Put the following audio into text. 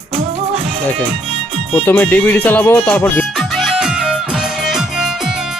দেখেন, প্রথমে ডিভিডি চালাবো, তারপর।